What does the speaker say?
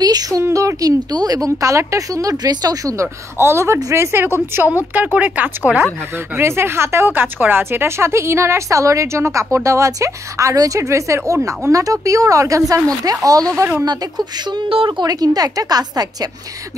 সুন্দর কিন্তু, এবং কালারটা সুন্দর, ড্রেসটাও সুন্দর। All over dress এরকম চমৎকার করে কাজ করা, ড্রেসের হাতেও কাজ করা আছে। এটার সাথে ইনার আর সালোয়ারের জন্য কাপড় দেওয়া আছে। আর রয়েছে ড্রেসের ওড়না, ওড়নাটাও পিওর অর্গানজার মধ্যে, অল ওভার ওড়নাতে খুব সুন্দর করে কিন্তু একটা কাজ থাকছে।